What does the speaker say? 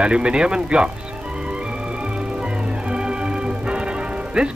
Aluminium and glass. This